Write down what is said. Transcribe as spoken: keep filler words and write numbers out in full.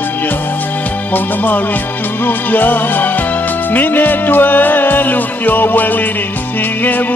မောင်နှမတွေသူတို့ကြားမှာ မင်းနဲ့တွဲလို့ပျော်ပွဲလေးတွေဆင်ခဲ့။